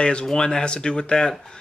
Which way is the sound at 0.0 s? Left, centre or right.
Centre.